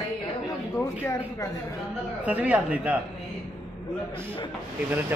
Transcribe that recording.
दोस्त यार तो कहाँ देखा। सच में याद नहीं था। एक बार।